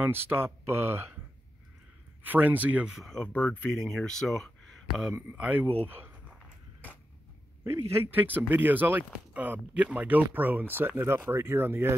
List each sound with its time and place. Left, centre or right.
0.0 s speech: right
2.2 s speech: right
2.9 s speech: centre
3.2 s speech: centre
3.8 s speech: centre
5.4 s speech: right
7.6 s speech: right
8.1 s speech: right